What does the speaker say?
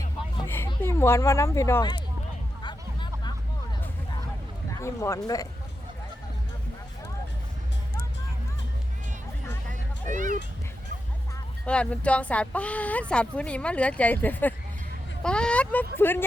มีหมอนมานำพี่น้อง มีหมอนด้วย เปิดมันจองสาดป้าดสาดพื้นนี้มาเหลือใจแต่ ป้าดมาพื้น